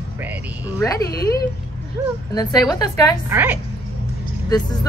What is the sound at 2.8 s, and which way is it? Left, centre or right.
Speech, centre.